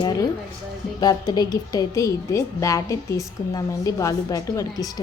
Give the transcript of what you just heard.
గారు birthday gift అయితే ఇదే బ్యాటే తీసుకుందామండి. బాలు బ్యాట్ వాడికి ఇష్టం.